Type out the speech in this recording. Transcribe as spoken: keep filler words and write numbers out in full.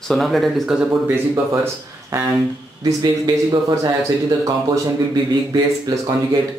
So now let us discuss about basic buffers. And this basic buffers, I have said you that composition will be weak base plus conjugate.